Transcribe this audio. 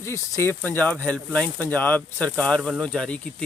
جی، safe Punjab help line Punjab سرکار ولوں جاری کیتی۔